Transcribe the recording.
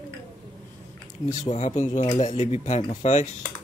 And this is what happens when I let Libby paint my face.